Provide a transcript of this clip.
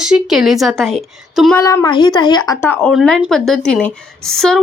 केली जात आहे. तुम्हाला माहीत आहे, आता ऑनलाईन पद्धतीने सर्व.